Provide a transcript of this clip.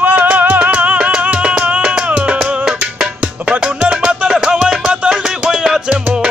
ফাগুনের মাতাল হাওয়ায় মাতালি হইয়াছে।